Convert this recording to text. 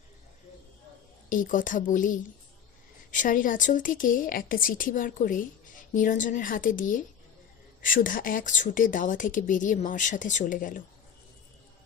এই কথা বলেই শাড়ির আঁচল থেকে একটা চিঠি বার করে নিরঞ্জনের হাতে দিয়ে সুধা এক ছুটে দাওয়া থেকে বেরিয়ে মার সাথে চলে গেল।